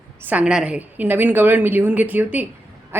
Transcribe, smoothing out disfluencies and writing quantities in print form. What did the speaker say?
सांगणार आहे. ही नवीन गवळण मी लिहून घेतली होती.